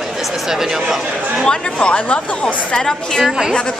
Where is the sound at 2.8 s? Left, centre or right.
Centre.